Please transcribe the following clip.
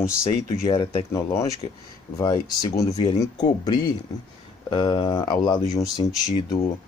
Conceito de era tecnológica vai, segundo Vieirinho, cobrir, né, ao lado de um sentido